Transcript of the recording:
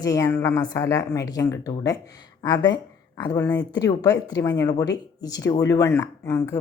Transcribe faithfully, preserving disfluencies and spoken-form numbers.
ചെയ്യാനുള്ള മസാല മേടിക്കാൻ കിട്ടും ഇവിടെ. അത് അതുപോലെ തന്നെ ഇത്തിരി ഉപ്പ്, ഇത്തിരി മഞ്ഞൾപ്പൊടി, ഇച്ചിരി ഉലുവെണ്ണ ഞങ്ങൾക്ക്.